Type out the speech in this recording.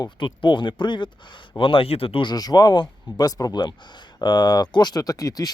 Тут повний привід, вона їде дуже жваво, без проблем. Коштує такий.